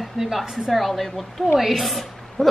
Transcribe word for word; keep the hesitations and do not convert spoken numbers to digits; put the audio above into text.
The boxes are all labeled toys.